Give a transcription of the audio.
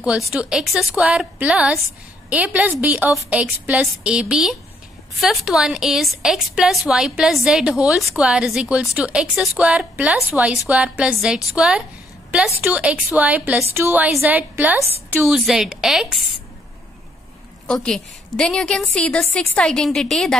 Equals to x square plus a plus b of x plus ab. Fifth one is x plus y plus z whole square is equals to x square plus y square plus z square plus 2xy plus 2yz plus 2zx. Okay, then you can see the sixth identity, that